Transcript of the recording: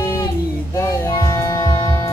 तेरी दया।